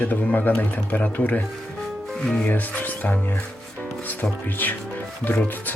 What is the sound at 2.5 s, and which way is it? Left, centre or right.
Speech, left.